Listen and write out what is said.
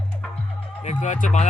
দেখতে পাচ্ছ। বাঁধা।